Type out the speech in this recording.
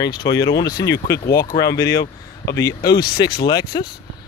Toyota. I want to send you a quick walk around video of the 06 Lexus.